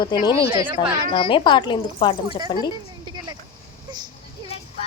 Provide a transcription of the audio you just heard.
నేనేం చేస్తాను? ఆమె పాటలు ఎందుకు పాడడం చెప్పండి.